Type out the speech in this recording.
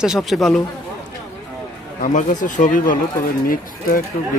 সবচেয়ে ভালো? আমার কাছে সবই ভালো, তবে মিক্সটা একটু।